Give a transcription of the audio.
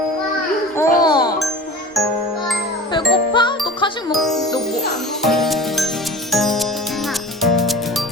어. 배고파? 너 간식 너 뭐?